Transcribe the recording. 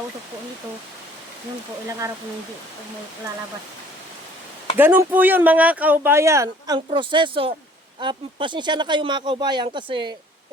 Usok po nito. Yun po, ilang araw po hindi po lalabas. Ganun po yun, mga kaubayan. Ang proseso, pasensya na kayo, mga kaubayan, kasi.